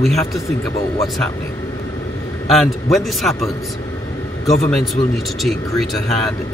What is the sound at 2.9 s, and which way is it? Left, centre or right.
Speech, centre.